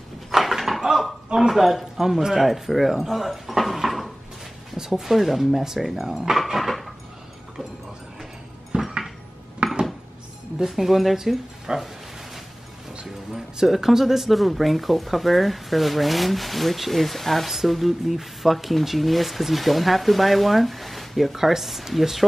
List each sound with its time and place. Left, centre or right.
0.4 s dog: centre
1.5 s speech: centre
4.7 s speech: centre
5.0 s speech: centre
6.3 s dog: centre
8.7 s dishes: centre
9.6 s dishes: right
10.7 s speech: centre
13.0 s music: centre
13.8 s speech: centre